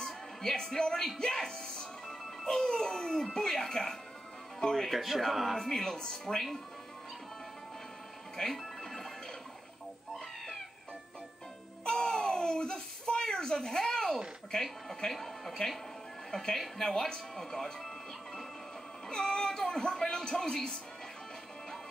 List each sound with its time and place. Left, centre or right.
0.0 s a woman's voice: centre
4.9 s speech: centre
5.6 s speech: centre
8.4 s television: centre
10.1 s cat: centre
11.9 s a sound: centre
13.3 s a child's voice: centre